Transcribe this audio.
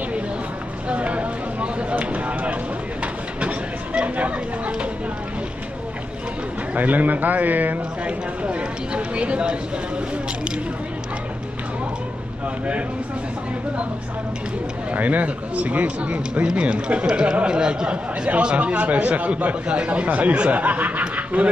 Kain lang ng kain. Kain na. Sige, sige. Oh, yun yan. Special. Ayos ah.